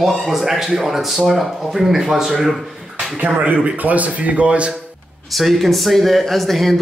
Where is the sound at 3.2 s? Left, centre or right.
Right.